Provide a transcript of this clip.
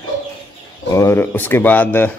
और उसके बाद।